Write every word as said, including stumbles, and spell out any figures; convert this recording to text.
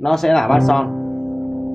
Nó sẽ là bát son.